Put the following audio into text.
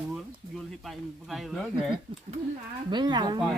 Yul hi pai pai. Bơ̆n lah.